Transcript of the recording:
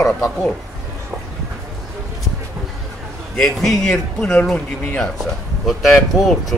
Pe acolo. De vineri până luni dimineața. O taie porci,